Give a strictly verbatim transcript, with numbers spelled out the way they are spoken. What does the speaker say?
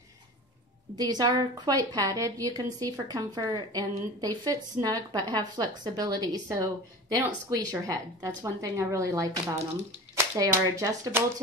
These are quite padded, you can see, for comfort, and they fit snug but have flexibility, so they don't squeeze your head. That's one thing I really like about them. They are adjustable to